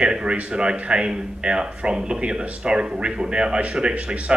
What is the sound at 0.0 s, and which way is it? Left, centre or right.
Speech, right.